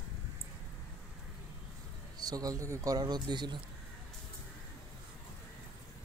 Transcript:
সকাল থেকে কড়া রোদ দিয়েছিল।